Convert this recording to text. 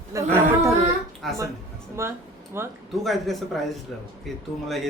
नंतर आपण ठरवूया. असं नाही, असं नाही. मग मग तू काहीतरी असं प्राईज लाव की तू मला हे.